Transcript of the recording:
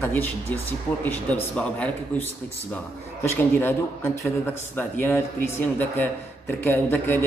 ديال شد ديال ال support كيشدها بالصباع بحال هكا كيوسخ لك الصباغه. فاش كندير هادو كنتفادى داك الصداع ديال l'électricien وداك التركا وداك.